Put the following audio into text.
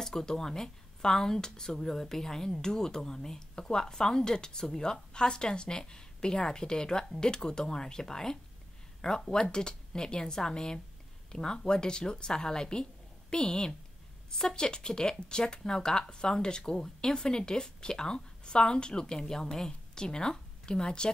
S ကိုသုံးရမယ်။ Found ဆိုပြီးတော့ပဲပေးထားရင် do ကိုသုံးရမယ်။အခုက founded ဆိုပြီးတော့ past tense နဲ့ပေးထားတာဖြစ်တဲ့အတွက် did ကိုသုံးရတာဖြစ်ပါတယ်။အဲ့တော့ what did နဲ့ပြန်စမယ်။ဒီမှာ what did လို့စထားလိုက်ပြီ။ပြီးရင် subject ဖြစ်တဲ့ Jack နောက်က founded ကို infinitive ဖြစ်အောင် found လို့ပြန်ပြောင်းမယ်။ကြည့်မယ်နော်။ဒီမှာ Jack